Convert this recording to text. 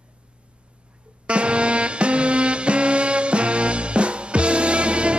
(no speech)